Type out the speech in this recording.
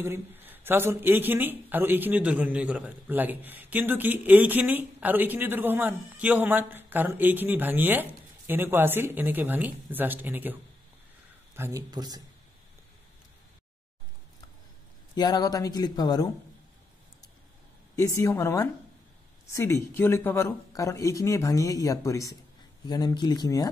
কৰিম। চাওচোন, এইখিনি আৰু এইখিনিৰ দৈৰ্ঘ্য নিৰ্ণয় কৰিব লাগে, কিন্তু কি এইখিনি আৰু এইখিনিৰ দৈৰ্ঘ্য সমান। কিয় সমান? কাৰণ এইখিনি ভাঙিয়ে এনেকুৱা আছিল, এনেকে ভাঙি জাষ্ট এনেকে ভাঙি পৰিছে। ইয়াৰ আগত আমি কি লিখিব পাৰো? AC সমান সমান CD। কিয় লিখিব পাৰো? কাৰণ এইখিনিয়ে ভাঙিয়ে ইয়াত পৰিছে। সেইকাৰণে আমি কি লিখিম ইয়াত?